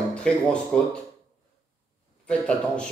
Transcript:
Une très grosse cote. Faites attention.